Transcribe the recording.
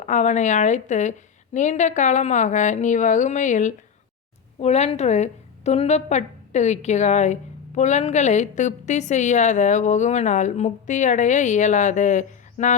அவனை அழைத்து, நீண்ட காலமாக நீ வறுமையில் உழன்று துன்பப்பட்டிருக்கிறாய். புலன்களை திருப்தி செய்யாத ஒருவனால் முக்தியடைய இயலாது. நான்.